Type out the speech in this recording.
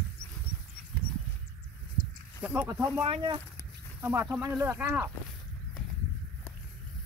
จะบอกกับทอมว่าเนี่ย เอามาทอมอันเลือกอ่ะ